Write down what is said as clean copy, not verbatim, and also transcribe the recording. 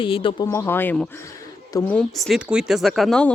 Їй допомагаємо. Тому слідкуйте за каналом.